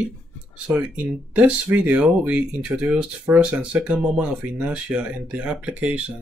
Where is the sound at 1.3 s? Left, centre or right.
Right.